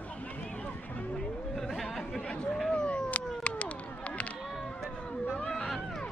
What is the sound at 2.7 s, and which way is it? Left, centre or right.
Cat, left.